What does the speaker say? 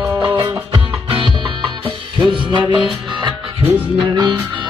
Ko'zlaring, ko'zlaring.